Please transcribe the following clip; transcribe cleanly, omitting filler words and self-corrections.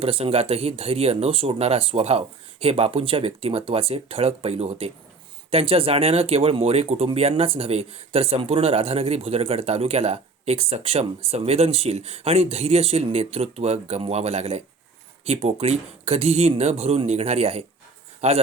प्रसंगातही धैर्य न सोडणारा स्वभाव हे बापूंच्या व्यक्तिमत्वाचे ठळक पैलू होते. त्यांच्या जाण्यानं केवळ मोरे कुटुंबियांनाच नव्हे, तर संपूर्ण राधानगरी भुदरगड तालुक्याला एक सक्षम, संवेदनशील आणि धैर्यशील नेतृत्व गमवावं लागलंय. ही पोकळी कधीही न भरून निघणारी आहे. आज.